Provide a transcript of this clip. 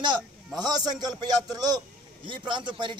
మహాసంకల్ప యాత్రలో ఈ ప్రాంత పర్యటన.